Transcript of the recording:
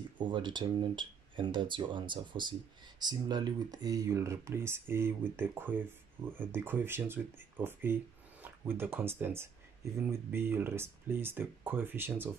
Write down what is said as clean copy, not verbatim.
over determinant, and that's your answer for C. Similarly with A, you'll replace A with the coefficients of A with the constants. Even with B, you'll replace the coefficients of